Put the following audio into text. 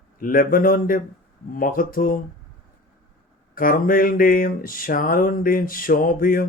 ലെബനോന്റെ മഹത്വവും കർമ്മേലിന്റെയും ശാരോന്റെയും ശോഭയും.